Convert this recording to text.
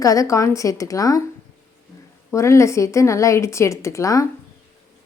அதை கார்ன் சேர்த்துக்கலாம். உரலில் சேர்த்து நல்லா இடித்து எடுத்துக்கலாம்.